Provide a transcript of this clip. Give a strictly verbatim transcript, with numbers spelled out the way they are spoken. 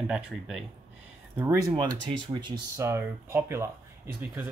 And battery B. The reason why the T-switch is so popular is because